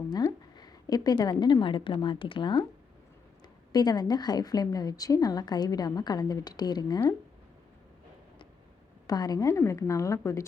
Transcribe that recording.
இப்போ இதை வந்து நம்ம அடுப்பில் மாற்றிக்கலாம். இப்போ இதை வந்து ஹை ஃப்ளேமில் வச்சு நல்லா கைவிடாமல் கலந்து விட்டுட்டே இருங்க. பாருங்கள், நம்மளுக்கு நல்லா கொதிச்சு.